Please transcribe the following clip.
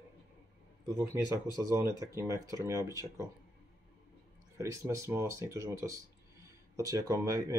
W dwóch miejscach usadzony taki mech, który miał być jako Christmas Moss, niektórzy mówią to jest, znaczy jako